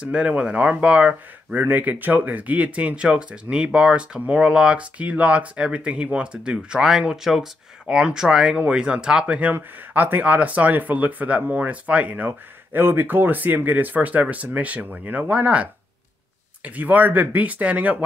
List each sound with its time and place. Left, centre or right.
0.0 s speech: centre
9.4 s speech: right
12.3 s speech: right